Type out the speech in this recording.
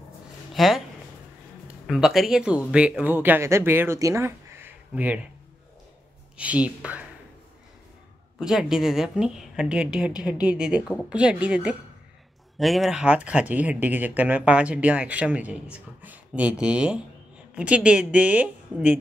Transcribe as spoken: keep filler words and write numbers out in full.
है बकरी है तू? वो क्या कहते हैं, भेड़ होती है ना, भेड़, शीप। मुझे हड्डी दे दे अपनी, हड्डी हड्डी हड्डी हड्डी दे दे, मुझे हड्डी दे दे। अरे मेरा हाथ खा जाएगी हड्डी के चक्कर में, पांच हड्डियाँ एक्स्ट्रा मिल जाएगी इसको। दे दे मुझे, दे दे दे।